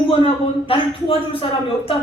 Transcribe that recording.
응원하고 나를 도와줄 사람이 없다.